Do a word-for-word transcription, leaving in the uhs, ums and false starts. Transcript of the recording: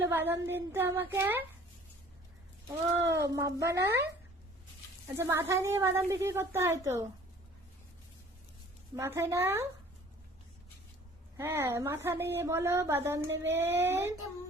বাদাম দিন তো আমাকে। ও মাপবা না? আচ্ছা, মাথায় নিয়ে বাদাম বিক্রি করতে হয় তো, মাথায় নাও। হ্যাঁ, মাথা নিয়ে বলো বাদাম নেবেন।